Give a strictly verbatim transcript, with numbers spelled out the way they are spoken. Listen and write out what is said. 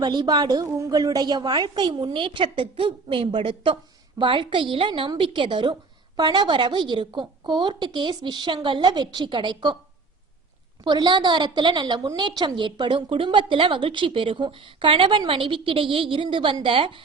வழிபாடு உங்களுடைய வாழ்க்கை முன்னேற்றத்துக்கு மேம்படுத்தும். வாழ்க்கையில நம்பிக்கை தரும். பணவரவு இருக்கும். கோர்ட்டு கேஸ் விஷயங்கள்ல வெற்றி கிடைக்கும். பொருளாதாரத்துல நல்ல முன்னேற்றம் ஏற்படும். குடும்பத்துல மகிழ்ச்சி பெருகும். கணவன் மனைவிக்கிடையே இருந்து வந்த